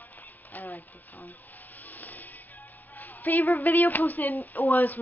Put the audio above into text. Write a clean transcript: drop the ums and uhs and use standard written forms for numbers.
I like this song. Favorite video posted was